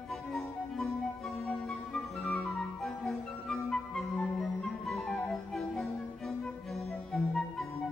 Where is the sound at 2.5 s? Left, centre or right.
Centre.